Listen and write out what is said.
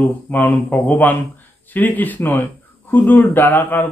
মানে ভগৱান শ্ৰীকৃষ্ণই সুদূৰ দ্বাৰকাৰ।